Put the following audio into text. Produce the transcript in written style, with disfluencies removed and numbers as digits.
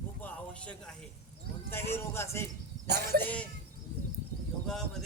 खूप आवश्यक आहे. कोणताही रोग असेल त्यामध्ये योगामध्ये.